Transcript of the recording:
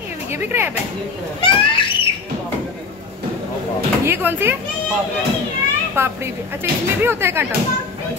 ये भी क्रैब है। ये कौन सी है? पापड़ी भी। अच्छा, इसमें भी होता है कांटा?